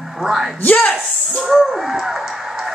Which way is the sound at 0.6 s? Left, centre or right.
Left.